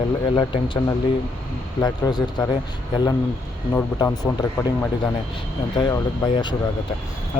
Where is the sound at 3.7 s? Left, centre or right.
Centre.